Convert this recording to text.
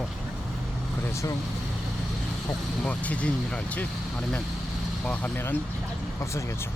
그래서 혹 뭐 지진이랄지 아니면 뭐 하면은 없어지겠죠.